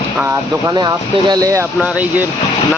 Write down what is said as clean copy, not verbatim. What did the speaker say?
আর দোকানে আসতে গেলে আপনার এই যে